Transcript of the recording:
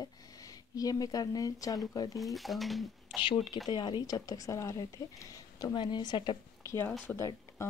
ये मैं करने चालू कर दी शूट की तैयारी। जब तक सर आ रहे थे तो मैंने सेटअप किया सो that.